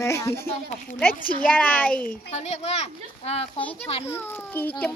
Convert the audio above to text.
ต้องขอบคุณ และฉีอะไร เขาเรียกว่าของขวัญ กีจม